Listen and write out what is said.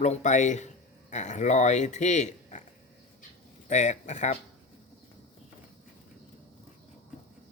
ลงไป รอยที่ แตกนะครับ